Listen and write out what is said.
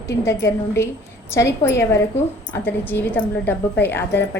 పుట్టిన దగ్గర నుండి చనిపోయే వరకు అతని జీవితంలో డబ్బుపై ఆధారపడి.